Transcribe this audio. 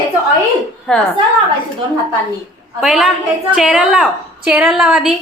Oil असं लावायचं दोन हातांनी. असं पहिला oil घ्यायचं. चेहऱ्याला लाव, चेहऱ्याला लाव आधी.